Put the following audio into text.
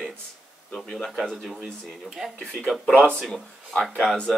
Dormiu na casa de um vizinho, que fica próximo à casa.